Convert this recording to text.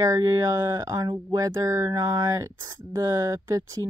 Area on whether or not the 15